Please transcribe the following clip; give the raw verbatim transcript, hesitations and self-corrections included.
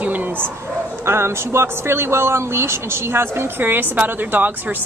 Humans. Um, she walks fairly well on leash, and she has been curious about other dogs herself.